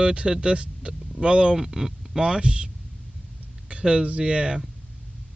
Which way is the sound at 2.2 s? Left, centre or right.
Right.